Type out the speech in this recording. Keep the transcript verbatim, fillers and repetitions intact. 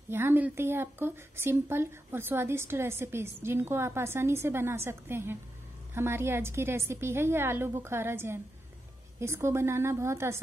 यहाँ मिलती है आपको सिंपल और स्वादिष्ट रेसिपीज जिनको आप आसानी से बना सकते हैं। हमारी आज की रेसिपी है ये आलू बुखारा जैम। इसको बनाना बहुत आसान।